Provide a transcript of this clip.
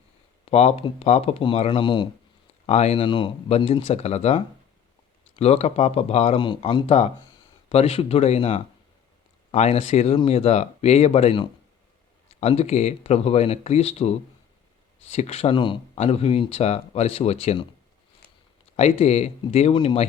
పాపపు మరణము ఆయనను బంధించగలదా? లోకపాప భారము అంతా పరిశుద్ధుడైన ఆయన శరీరం మీద వేయబడెను. అందుకే ప్రభువైన క్రీస్తు శిక్షను అనుభవించవలసి వచ్చెను. అయితే దేవుని.